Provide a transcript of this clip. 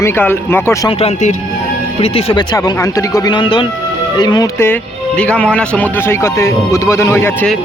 আগামীকাল মকর সংক্রান্তির প্রীতি শুভেচ্ছা এবং আন্তরিক অভিনন্দন। এই মুহূর্তে দীঘা মোহনা সমুদ্র সৈকতে উদ্বোধন হয়ে যাচ্ছে।